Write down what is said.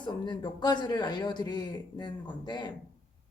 수 없는 몇 가지를 알려드리는 건데.